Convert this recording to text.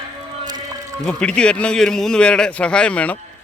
ഇപ്പം പിടിച്ചു കയറ്റണമെങ്കിൽ ഒരു 3 പേരുടെ സഹായം വേണം.